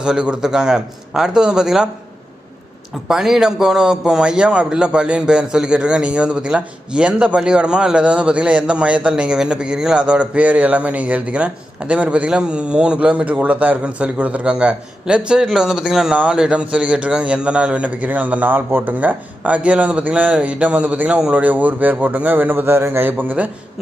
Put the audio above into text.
சொல்லி கொடுத்துருக்காங்க. அடுத்து வந்து பார்த்திங்கன்னா பணியிடம் கோணம் இப்போ மையம் அப்படிலாம் பள்ளியின் பேர்னு சொல்லி கேட்டிருக்காங்க. நீங்கள் வந்து பார்த்திங்கன்னா எந்த பள்ளிக்கூடமாக அல்லது வந்து பார்த்திங்கன்னா எந்த மையத்தில் நீங்கள் விண்ணப்பிக்கிறீங்களோ அதோட பேர் எல்லாமே நீங்கள் எழுதிக்கணும். அதே மாதிரி பார்த்திங்கன்னா 3 கிலோமீட்டருக்கு உள்ளே தான் இருக்குன்னு சொல்லி கொடுத்துருக்காங்க. லெஃப்ட் சைடில் வந்து பார்த்திங்கன்னா 4 இடம் சொல்லி கேட்டிருக்காங்க. எந்த நாள் விண்ணப்பிக்கிறீங்க அந்த நாள் போட்டுங்க. கீழே வந்து பார்த்திங்கன்னா இடம் வந்து பார்த்திங்கன்னா உங்களுடைய ஊர் பேர் போட்டுங்க. விண்ணப்பதாரர் கையொப்பங்குது.